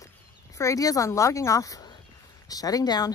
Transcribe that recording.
For ideas on logging off, shutting down,